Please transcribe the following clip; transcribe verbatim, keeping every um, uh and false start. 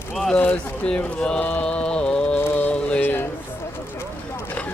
Заспівали.